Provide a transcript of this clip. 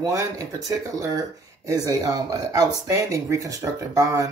One in particular is a outstanding reconstructor bond.